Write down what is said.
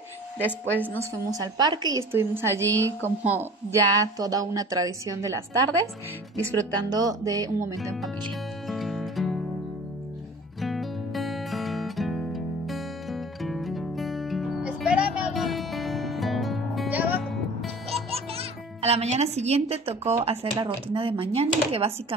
Después nos fuimos al parque y estuvimos allí como ya toda una tradición de las tardes, disfrutando de un momento en familia. Espérame, amor. Ya va. A la mañana siguiente tocó hacer la rutina de mañana, que básicamente